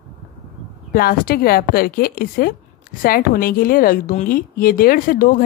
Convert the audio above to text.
Plastic wrap करके इसे set होने के लिए रख दूंगी। ये 1.5 से 2 घंटे।